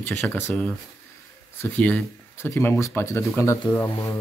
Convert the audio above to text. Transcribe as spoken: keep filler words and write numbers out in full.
Așa ca să, să fie, să fie mai mult spațiu, dar deocamdată am.